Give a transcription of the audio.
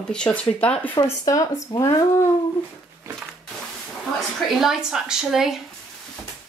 I'll be sure to read that before I start as well. Oh, it's pretty light actually.